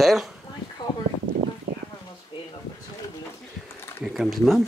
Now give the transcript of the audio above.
My camera must be another table, isn't it? Here comes Mum.